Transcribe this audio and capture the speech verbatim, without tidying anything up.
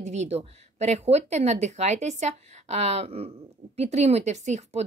Відео. Переходьте, надихайтеся, підтримуйте всіх вподобайками.